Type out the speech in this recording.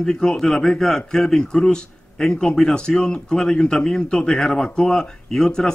Síndico de La Vega, Kelvin Cruz, en combinación con el Ayuntamiento de Jarabacoa y otras